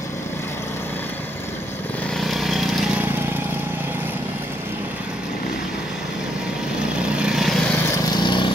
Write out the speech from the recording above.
(no speech)